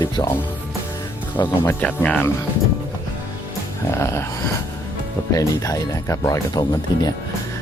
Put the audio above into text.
12ก็มาจัดงาน ประเพณีไทยนะครับลอยกระทงกันที่เนี่ย